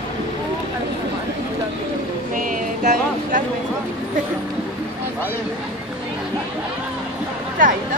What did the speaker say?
Mais t'as une place.